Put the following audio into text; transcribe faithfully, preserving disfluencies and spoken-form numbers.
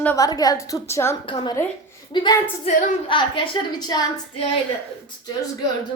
Var, geldi tutacağım kamerayı. Bir ben tutuyorum arkadaşlar, bir Çağan tutuyor, öyle tutuyoruz gördüğünüz.